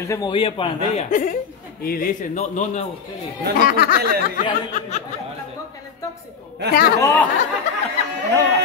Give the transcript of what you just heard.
Él se movía para ella. Y dice, no, no, no es usted. No, no es usted, le decía. Él es tóxico. No.